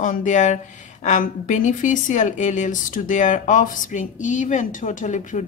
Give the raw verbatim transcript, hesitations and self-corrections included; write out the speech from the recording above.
On their um, beneficial alleles to their offspring, even totally produced.